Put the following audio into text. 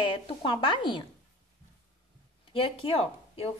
Reto com a bainha. E aqui, ó, eu